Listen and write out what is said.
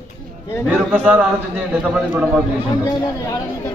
మీరు ఒక్కసారి ఆలోచన చేయండి, ఎంతమంది రుణమాఫీ చేసిండ్రు.